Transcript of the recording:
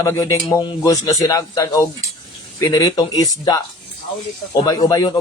Magyud ning munggos nga sinagtan og piniritong isda. Ubay-ubayon.